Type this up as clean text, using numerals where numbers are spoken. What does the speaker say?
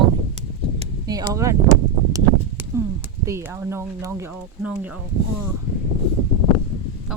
นี่ออกแล้ว ตีเอาน้องน้องอย่าออกน้องอย่าออกเออ ต้อง